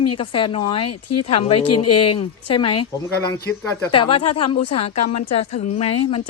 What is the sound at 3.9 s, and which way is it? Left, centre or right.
Speech, centre.